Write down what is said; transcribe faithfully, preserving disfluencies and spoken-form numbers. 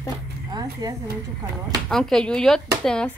Ah, sí, hace mucho calor. Aunque yo, yo te